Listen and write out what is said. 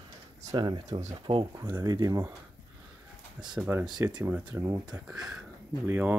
Sve nam je to za pouku da vidimo, da se barem sjetimo na trenutak miliona.